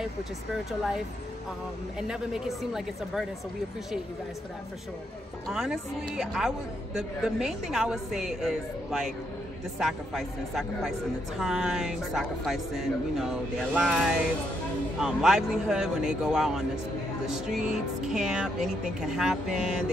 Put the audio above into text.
With your spiritual life, and never make it seem like it's a burden. So we appreciate you guys for that, for sure. Honestly, the main thing I would say is like the sacrificing the time, sacrificing, you know, their lives, livelihood when they go out on the streets, camp, anything can happen.